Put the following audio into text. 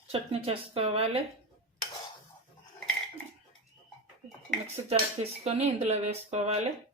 చట్నీ చేసుకోవాలి. Mixie jar తీసుకొని ఇందులో వేసుకోవాలి.